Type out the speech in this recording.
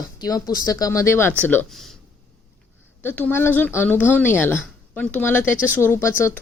किंवा पुस्तकामध्ये वाचलं, तर तुम्हाला अजून अनुभव नाही आला, पण तुम्हाला त्याच्या स्वरूपाचं.